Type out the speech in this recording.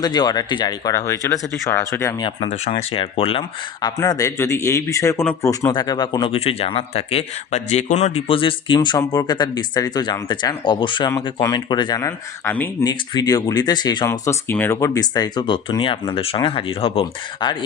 যে অর্ডারটি জারি করা হয়েছিল সেটি সরাসরি আমি আপনাদের সঙ্গে শেয়ার করলাম। আপনাদের যদি এই বিষয়ে কোনো প্রশ্ন থাকে বা কোনো কিছু জানার থাকে বা যে কোনো ডিপোজিট স্কিম সম্পর্কে তার বিস্তারিত জানতে চান, অবশ্যই আমাকে কমেন্ট করে জানান। আমি নেক্সট ভিডিওগুলিতে সেই সমস্ত স্কিমের ওপর বিস্তারিত তথ্য নিয়ে আপনাদের সঙ্গে হাজির হব। আর